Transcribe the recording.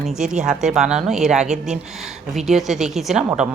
নিজেরই হাতে বানানো। এর আগের দিন ভিডিওতে দেখিয়েছিলাম, ওটা।